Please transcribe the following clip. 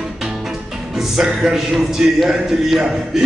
Захожу в театр я.